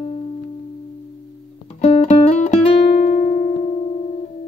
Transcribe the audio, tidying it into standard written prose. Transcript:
(no speech)